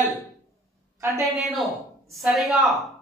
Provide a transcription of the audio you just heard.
అంటే నేను సరిగా.